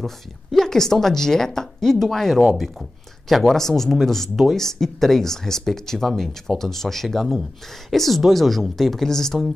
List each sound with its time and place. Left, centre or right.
0.0 s speech: centre